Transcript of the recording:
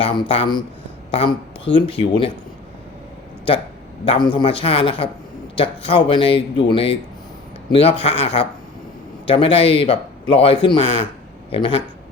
ำตามพื้นผิวเนี่ย จะดำธรรมชาตินะครับ จะเข้าไปในอยู่ใน เนื้อพระครับ จะไม่ได้แบบลอยขึ้นมาเห็นไหมฮะ